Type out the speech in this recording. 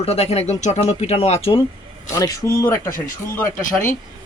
দেখেন একদম চটানো পিটানো আঁচল, অনেক সুন্দর একটা শাড়ি, সুন্দর একটা শাড়ি।